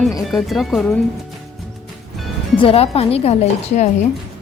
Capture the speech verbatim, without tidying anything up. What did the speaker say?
एकत्र करून जरा पाणी घालायचे आहे.